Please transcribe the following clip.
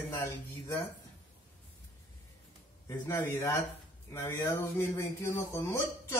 Nalguidad. Es Navidad, Navidad 2021 con mucho.